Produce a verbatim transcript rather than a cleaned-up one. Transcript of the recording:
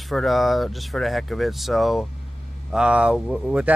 For the just for the heck of it. So uh, with that.